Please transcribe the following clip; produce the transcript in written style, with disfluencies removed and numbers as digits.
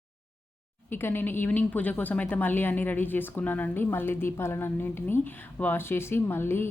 ఇక నేను ఈవినింగ్ పూజ కోసం అయితే మళ్ళీ అన్నీ రెడీ చేసుకున్నానండి. మళ్ళీ దీపాలను అన్నింటినీ వాష్ చేసి మళ్ళీ.